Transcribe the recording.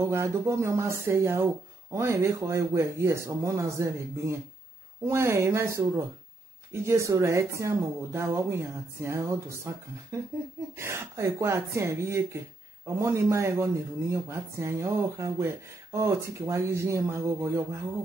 Ọ gha dobọ miẹn ọ ma sẹ ya o, ọ rẹn vbe khọe wẹ, yes, ọmọ na zẹ vbe egbe irẹn. Wẹ emwa eso rrọọ, iye eso rrọọ, ẹ tian mọ vbe odaro, ọ wẹ iran tian, ọ do sakan. Ọ i kua tian vbe iyeke. Ọmọ ni ma rẹn ighẹ ọ na erhunmwu ne iran wa tian iran, ọ kha wẹ, ọ tike wa ghi ye irẹn ma ghọghọ yọ, wa ghọghọ.